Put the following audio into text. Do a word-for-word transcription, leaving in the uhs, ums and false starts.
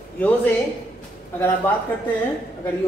योजे अगर आप बात करते हैं, अगर।